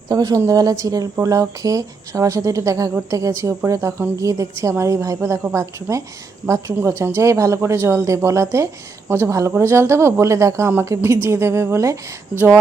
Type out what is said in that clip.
তবে সন্ধ্যাবেলা চিড়ের পোলাও খেয়ে সবার সাথে একটু দেখা করতে গেছি ওপরে, তখন গিয়ে দেখছি আমার এই ভাইপো দেখো বাথরুমে বাথরুম করছে। আমি এই ভালো করে জল দে বলাতে বলছে ভালো করে জল দেবো বলে দেখো আমাকে ভিজিয়ে দেবে বলে জল।